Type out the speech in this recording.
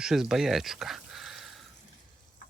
Już jest bajeczka.